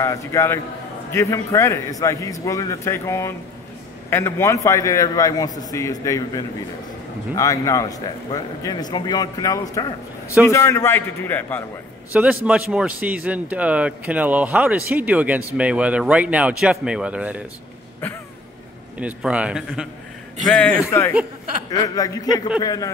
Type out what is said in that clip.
You got to give him credit. It's like he's willing to take on, and the one fight that everybody wants to see is David Benavidez. I acknowledge that. But again, it's going to be on Canelo's terms. So he's earned the right to do that, by the way. So this much more seasoned Canelo, how does he do against Mayweather right now? Jeff Mayweather, that is, in his prime. Man, it's like you can't compare none.